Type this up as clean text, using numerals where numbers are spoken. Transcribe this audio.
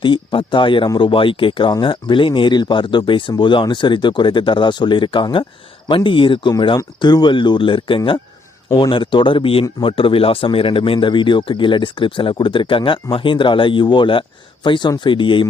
10,000 ரூபாய் கேட்குறாங்க. விலை நேரில் பார்த்து பேசும்போது அனுசரித்து குறைத்து தரதா சொல்லியிருக்காங்க. வண்டி இருக்கும் இடம் திருவள்ளூரில் இருக்குங்க. ஓனர் தொடர்பு எண் மற்றும் விலாசம் இரண்டுமே இந்த வீடியோக்கு கீழே டிஸ்கிரிப்ஷனில் கொடுத்துருக்காங்க. மஹேந்திரால யுவோல 575 DI.